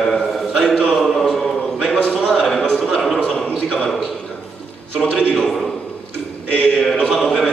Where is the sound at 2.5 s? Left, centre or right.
Centre.